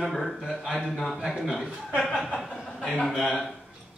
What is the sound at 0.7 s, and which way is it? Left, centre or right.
Speech, centre.